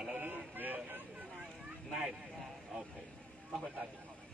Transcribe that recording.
ឥឡូវហ្នឹងវាណែន OK ដោះវ៉ែនតាចេញ។